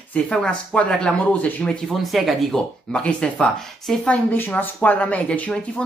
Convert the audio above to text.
Se fai una squadra clamorosa e ci metti Fonseca, dico, ma che stai fa? Se fai invece una squadra media e ci metti Fonseca,